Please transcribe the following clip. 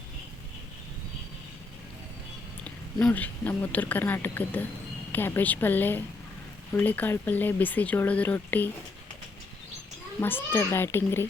ನೋಡಿರಿ, ನಮ್ಮ ಉತ್ತರ ಕರ್ನಾಟಕದ ಕ್ಯಾಬೇಜ್ ಪಲ್ಯ, ಹುರುಳಿಕಾಳು ಪಲ್ಯ, ಬಿಸಿ ಜೋಳದ ರೊಟ್ಟಿ, ಮಸ್ತ್ ಬ್ಯಾಟಿಂಗ್ ರೀ.